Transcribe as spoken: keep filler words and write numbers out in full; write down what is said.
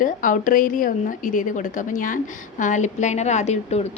Outer area ഒന്ന് ഇത് ചെയ്ത് കൊടുക്കുക. അപ്പോൾ ഞാൻ ലിപ് ലൈനർ ആദ്യം ഇട്ട് കൊടുത്തു.